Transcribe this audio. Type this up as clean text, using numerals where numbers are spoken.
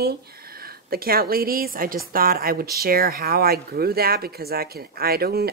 The cat ladies, I just thought I would share how I grew that because I don't.